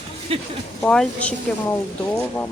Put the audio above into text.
Пальчики, Молдова.